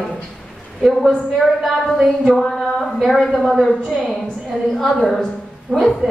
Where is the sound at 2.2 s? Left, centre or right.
Centre.